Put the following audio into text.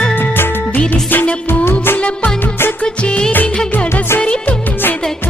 విరిసిన పువ్వుల పంచకు చేరిన గడసరి తుమ్మెద.